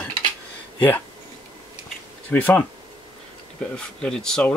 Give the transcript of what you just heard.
Yeah, it's gonna be fun. A bit of leaded solder.